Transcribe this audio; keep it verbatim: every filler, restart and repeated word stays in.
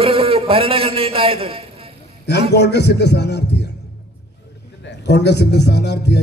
ഒരു ഭരണഘടന ഉണ്ടായത്. ഞാൻ കോൺഗ്രസിന്റെ സ്ഥാനാർത്ഥിയാണ്. കോൺഗ്രസിന്റെ സ്ഥാനാർത്ഥിയായി.